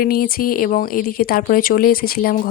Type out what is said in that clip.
নিয়েছি এবং এদিকে তারপরে চলে এসেছিলাম।